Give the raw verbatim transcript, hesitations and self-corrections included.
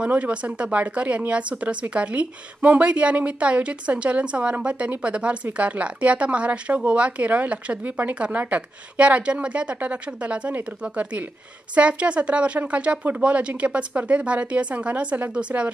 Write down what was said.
मनोज वसंत बाडकर यांनी आज सूत्र स्वीकारली. मुंबईत यानिमित्त आयोजित संचलन समारंभात त्यांनी पदभार स्वीकारला. ते आता महाराष्ट्र, गोवा, केरळ, लक्षद्वीप आणि कर्नाटक या राज्यांमधल्या तटरक्षक दलाचं नेतृत्व करतील. सॅफच्या सतरा वर्षांखालच्या फुटबॉल अजिंक्यपद स्पर्धेत भारतीय संघानं सलग दुसऱ्या.